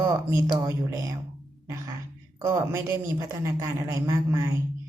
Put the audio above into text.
ก็มีตออยู่แล้วนะคะ ก็ไม่ได้มีพัฒนาการอะไรมากมาย